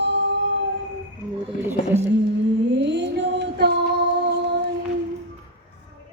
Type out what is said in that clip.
নূতন।